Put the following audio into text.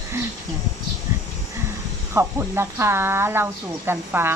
ขอบคุณนะคะ เล่าสู่กันฟัง